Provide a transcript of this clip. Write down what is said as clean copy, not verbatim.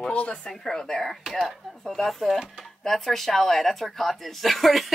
Pulled a synchro there. Yeah. So that's our chalet. That's our cottage.